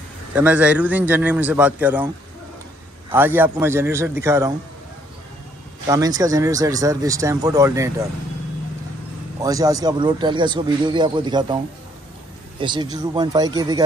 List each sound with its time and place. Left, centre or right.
0.3 s a man's voice: centre
3.1 s speech: centre
5.9 s speech: centre
9.4 s speech: centre
12.5 s speech: centre